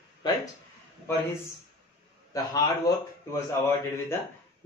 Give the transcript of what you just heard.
Right? For his the hard work, he was awarded with the